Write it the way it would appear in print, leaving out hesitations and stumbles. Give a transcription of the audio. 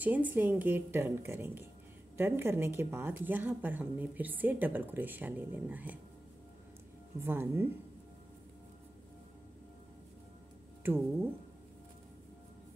Chains लेंगे, turn करेंगे। Turn करने के बाद यहाँ पर हमने फिर से डबल क्रोशिया ले लेना है। 1 2।